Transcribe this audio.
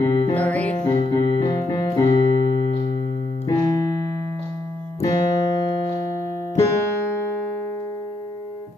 Sorry.